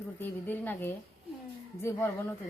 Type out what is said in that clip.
করতে দেরি নাগে যে বড় বড়।